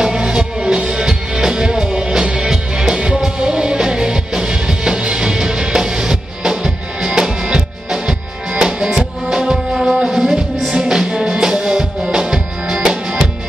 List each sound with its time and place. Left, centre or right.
0.0 s music: centre
9.7 s music: centre